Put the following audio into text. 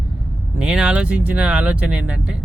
నేను ఆలోచించిన ఆలోచన ఏంటంటే,